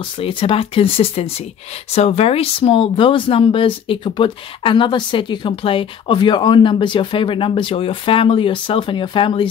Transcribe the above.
It's about consistency. So very small, those numbers, you could put another set you can play of your own numbers, your favorite numbers, or your family, yourself and your family's.